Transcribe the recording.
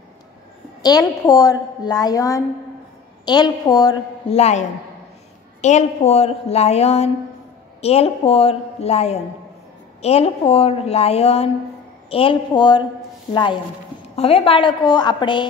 L for lion, L for lion, L for lion, L for lion, L for lion, L for lion. હવે બાળકો, આપણે